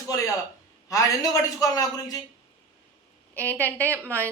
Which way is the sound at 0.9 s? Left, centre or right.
Left.